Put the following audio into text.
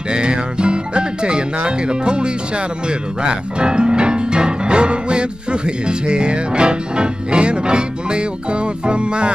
Down. Let me tell you, Knocky, the police shot him with a rifle. The bullet went through his head, and the people, they were coming from miles.